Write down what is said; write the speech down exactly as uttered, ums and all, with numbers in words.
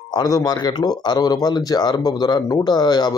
అనంతపురం మార్కెట్లో అరవై రూపాయల నుంచి ఆరంభ ధర నూట యాభై.